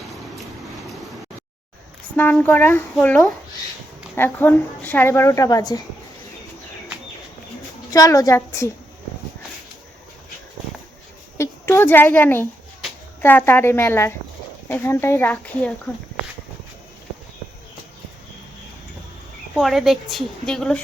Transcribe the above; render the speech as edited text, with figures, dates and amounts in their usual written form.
স্নান করা হলো, এখন 12:30 বাজে। চলো যাচ্ছি, একটুও জায়গা নেই তারে মেলার, এখানটায় রাখি এখন, পরে দেখছি যেগুলো।